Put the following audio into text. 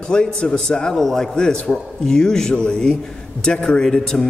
Plates of a saddle like this were usually decorated to